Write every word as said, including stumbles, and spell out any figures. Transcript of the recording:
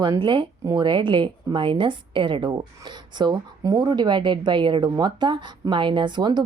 ಒಂದಲೇ ಮೂರೆರಡ್ಲೆ ಮೈನಸ್ ಎರಡು. ಸೊ ಮೂರು ಡಿವೈಡೆಡ್ ಬೈ ಎರಡು ಮೊತ್ತ ಮೈನಸ್ ಒಂದು.